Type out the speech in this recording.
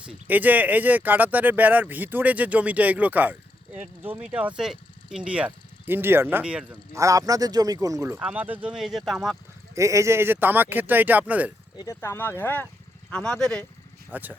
এই যে কাঁটাতারের বেড়ার ভিতরে যে জমিটা, এগুলো কার? এর জমিটা হচ্ছে ইন্ডিয়ার। ইন্ডিয়ার না? ইন্ডিয়ার জমি। আর আপনাদের জমি কোনগুলো? আমাদের জমি এই যে তামাক। এই যে তামাক ক্ষেতটা, এটা আপনাদের? এটা তামাক, হ্যাঁ, আমাদের। আচ্ছা।